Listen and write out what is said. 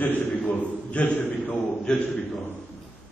Gdje će biti golf, gdje će biti ovo, gdje će biti ono.